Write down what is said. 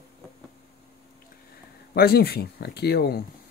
Mas enfim, aqui é um.